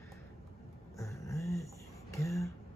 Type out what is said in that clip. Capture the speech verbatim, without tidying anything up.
All right, here we go.